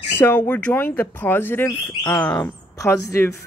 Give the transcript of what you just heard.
So we're drawing the positive